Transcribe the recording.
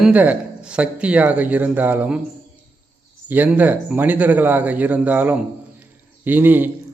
எந்த சக்தியாக இருந்தாலும், எந்த மனிதர்களாக இருந்தாலும் இனி.